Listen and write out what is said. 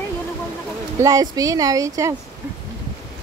La espina, bichas.